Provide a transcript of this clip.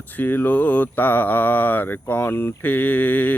ছিল তার কণ্ঠে।